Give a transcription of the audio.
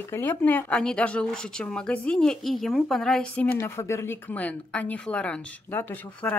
Великолепные, они даже лучше, чем в магазине, и ему понравились именно Faberlic Man, а не Florange, да, то есть во Florange.